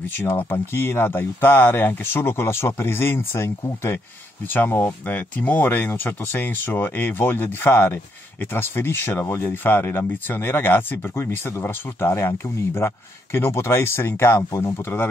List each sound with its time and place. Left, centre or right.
0.3 s speech: left
4.5 s speech: left